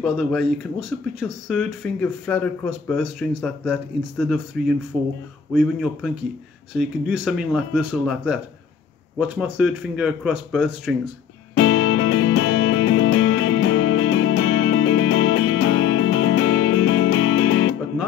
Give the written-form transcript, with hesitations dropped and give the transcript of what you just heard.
By the way, you can also put your third finger flat across both strings like that instead of 3 and 4, or even your pinky. So you can do something like this or like that. Watch my third finger across both strings. But now